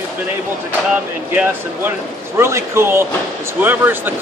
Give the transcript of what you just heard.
You've been able to come and guess, and what's really cool is whoever is the